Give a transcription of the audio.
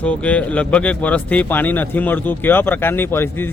છો કે લગભગ એક વર્ષથી પાણી નથી મળતું, કેવા પ્રકારની પરિસ્થિતિ?